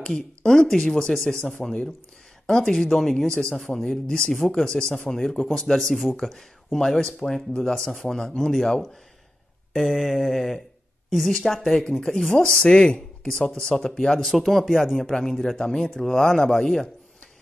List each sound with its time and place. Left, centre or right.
0.0 s speech: centre
5.5 s a sound: centre
6.1 s speech: centre
9.7 s a sound: centre
11.1 s a woman's voice: centre
12.3 s speech: centre
14.2 s speech: centre